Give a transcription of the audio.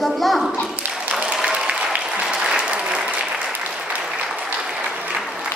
LeBlanc.